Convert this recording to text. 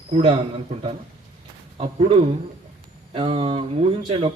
కూడా అనుకుంటాను. అప్పుడు ఊహించండి.